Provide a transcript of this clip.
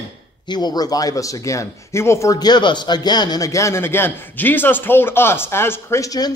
He will revive us again. He will forgive us again and again and again. Jesus told us as Christians